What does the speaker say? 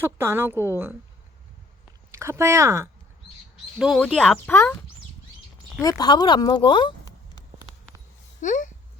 척도 안 하고. 카파야, 너 어디 아파? 왜 밥을 안 먹어? 응?